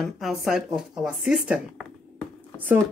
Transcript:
Outside of our system. So.